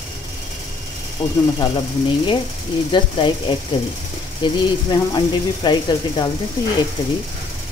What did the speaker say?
उसमें मसाला भुनेंगे। ये just like egg curry. यदि इसमें हम अंडे भी फ्राई करके डाल दें तो ये एग करी।